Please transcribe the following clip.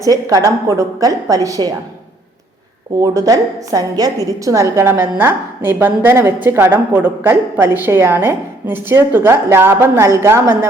കടം കൊടുക്കൽ പലിശയാണ്. കൂടുതൽ സംഖ്യ തിരിച്ചു നൽകണമെന്ന നിബന്ധന വെച്ച് കടം കൊടുക്കൽ പലിശയാണ്. നിശ്ചിത തുക ലാഭം നൽകാമെന്ന.